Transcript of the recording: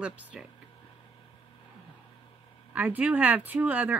Lipstick. I do have two other